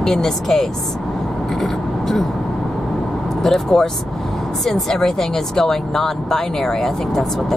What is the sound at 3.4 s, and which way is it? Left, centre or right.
Speech, centre.